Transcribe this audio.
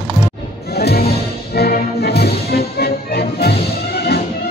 (no speech)